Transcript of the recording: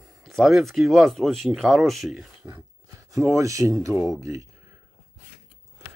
Советский власть очень хороший, но очень долгий.